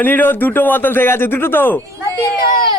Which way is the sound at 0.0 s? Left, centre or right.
Left.